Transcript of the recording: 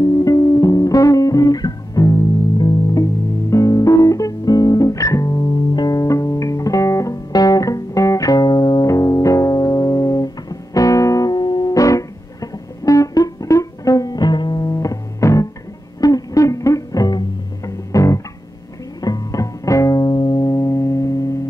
(no speech)